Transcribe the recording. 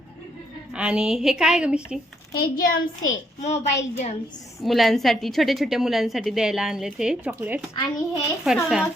आणि हे काय ग मिष्टी? हे जम्स आहे, मोबाईल जम्स. मुलांसाठी, छोट्या छोट्या मुलांसाठी द्यायला आणले ते चॉकलेट्स. आणि हे फरसाण.